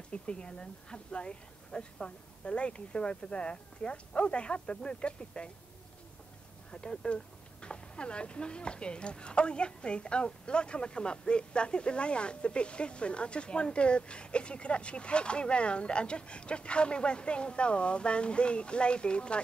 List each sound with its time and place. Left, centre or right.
0.1 s speech: left
6.7 s speech: centre